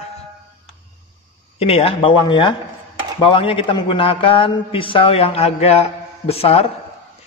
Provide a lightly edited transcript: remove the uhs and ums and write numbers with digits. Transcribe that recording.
Ini ya bawangnya. Bawangnya kita menggunakan pisau yang agak besar.